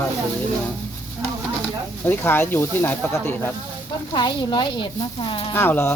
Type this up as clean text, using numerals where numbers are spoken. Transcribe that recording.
ซื้อนะ อันนี้ขายอยู่ที่ไหนปกติครับ คนขายอยู่ร้อยเอ็ดนะคะ อ้าวเหรอ